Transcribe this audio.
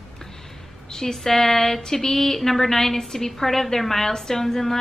She said, to be number 9 is to be part of their milestones in